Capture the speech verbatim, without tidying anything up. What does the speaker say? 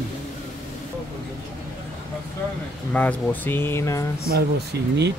Más bocinas. Más bocinitas.